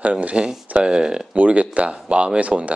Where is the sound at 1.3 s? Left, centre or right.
Right.